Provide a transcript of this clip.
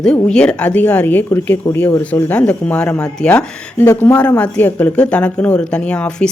உயர் அதிகாரியை குறிக்கக்கூடிய ஒரு சொல் தான் இந்த குமாரமாத்தியா. இந்த குமாரமாத்தியாக்களுக்கு தனக்குன்னு ஒரு தனியாக ஆஃபீஸ்.